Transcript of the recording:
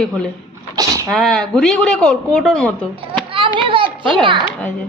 খোলে, হ্যাঁ, ঘুরিয়ে ঘুরিয়ে খোল, কোটোর মতো। আমি পারছি না। এই যে।